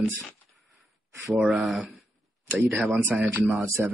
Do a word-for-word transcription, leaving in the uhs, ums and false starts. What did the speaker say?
For uh, that you'd have on CyanogenMod seven.